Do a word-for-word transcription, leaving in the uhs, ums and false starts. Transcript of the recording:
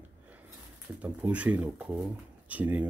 일단 보수해 놓고 진행을.